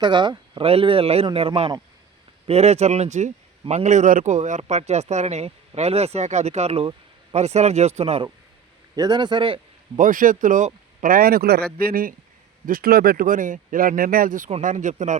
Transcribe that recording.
కొత్తగా railway line నిర్మాణం పేరేచర్ల నుంచి మంగళగిరి వరకు ఏర్పాటు చేస్తారని రైల్వే శాఖ అధికారులు పరిశీలన చేస్తున్నారు. ఏదైనా సరే భవిష్యత్తులో ప్రయాణికుల రద్దీని దృష్టిలో పెట్టుకొని ఇలాంటి నిర్ణయాలు తీసుకుంటున్నారని చెప్తున్నారు.